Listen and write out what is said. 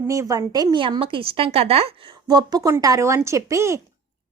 నీవంటే మీ అమ్మకి ఇష్టం కదా, ఒప్పుకుంటారు అని చెప్పి.